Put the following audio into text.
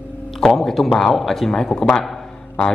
Có một cái thông báo ở trên máy của các bạn.